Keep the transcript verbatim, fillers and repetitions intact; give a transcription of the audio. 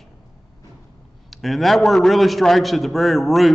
And that word really strikes at the very root.